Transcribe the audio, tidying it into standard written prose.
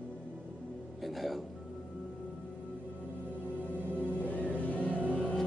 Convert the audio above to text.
In hell.